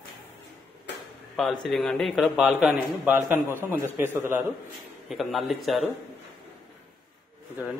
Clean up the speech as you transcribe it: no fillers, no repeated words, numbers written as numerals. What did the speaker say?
Fall ceiling అండి. ఇక్కడ balcony అండి. బాల్కనీ కోసం కొంచెం స్పేస్ వదిలారు. ఇక్కడ నల్లు ఇచ్చారు చూడండి.